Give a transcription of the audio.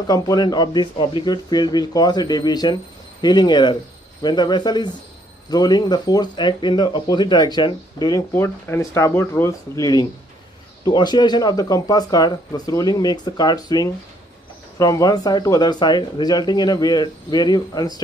Component of this oblique field will cause a deviation heeling error. When the vessel is rolling, the force acts in the opposite direction during port and starboard rolls leading to oscillation of the compass card. The rolling makes the card swing from one side to other side, resulting in a very, very unsteady.